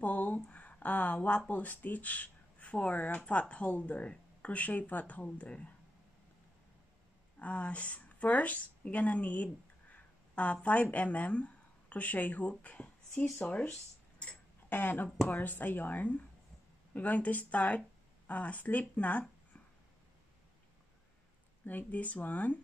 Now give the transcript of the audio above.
Waffle stitch for a potholder, crochet potholder. First, you're gonna need a 5 mm crochet hook, scissors, and of course a yarn. We're going to start a slip knot like this one.